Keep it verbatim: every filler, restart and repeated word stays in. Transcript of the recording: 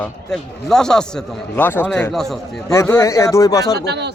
Loss হচ্ছে তোমার। Loss হচ্ছে। অনেক লস হচ্ছে। এ দুই- এ দুই বছর।